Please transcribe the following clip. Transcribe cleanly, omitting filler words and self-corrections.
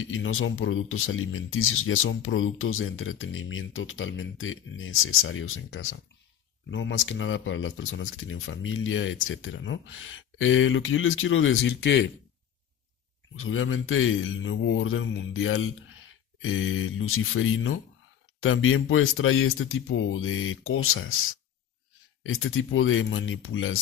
Y no son productos alimenticios, ya son productos de entretenimiento totalmente necesarios en casa, ¿no? Más que nada para las personas que tienen familia, etcétera, ¿no? Lo que yo les quiero decir que, pues obviamente el nuevo orden mundial luciferino también pues trae este tipo de cosas, este tipo de manipulación.